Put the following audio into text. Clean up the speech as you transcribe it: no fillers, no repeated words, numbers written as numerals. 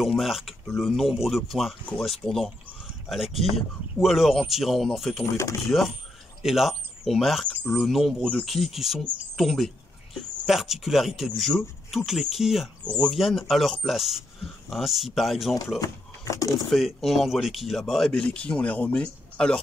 On marque le nombre de points correspondant à la quille, ou alors en tirant, on en fait tomber plusieurs, et là, on marque le nombre de quilles qui sont tombées. Particularité du jeu, toutes les quilles reviennent à leur place. Si par exemple, on envoie les quilles là-bas, et bien les quilles, on les remet à leur